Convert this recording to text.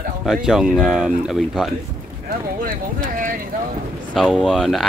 Nó trồng ở Bình Thuận. Sau nó.